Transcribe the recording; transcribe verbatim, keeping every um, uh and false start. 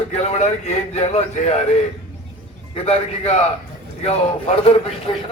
గెలవడానికి ఏం చేయాలో అది చేయాలి. ఇక దానికి ఇక ఇక ఫర్దర్ విశ్లేషణ.